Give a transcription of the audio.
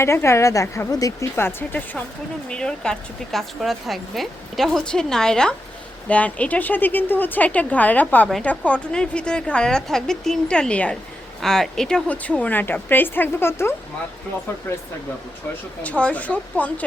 নায়রা গারারা দেখাবো, দেখতেই পাচ্ছেন এটা সম্পূর্ণ মিরর কারচুপি কাজ করা থাকবে। এটা হচ্ছে নায়রা। দেন এটার সাথে কিন্তু হচ্ছে একটা ঘাড়া পাবেন, এটা কটনের ভিতরে ঘাড়া থাকবে, তিনটা লেয়ার। আর এটা হচ্ছে ওড়নাটা। প্রাইস থাকবে কত? মাত্র অফার প্রাইস থাকবে আপু 650 টাকা। 650।